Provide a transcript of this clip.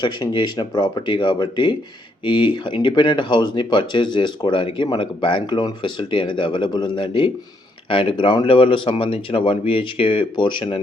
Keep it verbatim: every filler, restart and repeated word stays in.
Construction చేసిన property కాబట్టి ఈ ఇండిపెండెంట్ హౌస్ని పర్చేస్ చేసుకోవడానికి మనకు bank loan facility అనేది అవైలబుల్ ఉందండి. అండ్ గ్రౌండ్ లెవెల్లో సంబంధించిన one BHK portion.